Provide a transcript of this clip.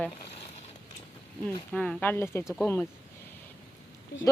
हा काढलंस त्याचं कोमच.